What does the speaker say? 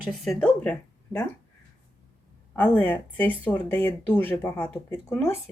Чи все добре, да? Але цей сорт дає дуже багато квітконосів.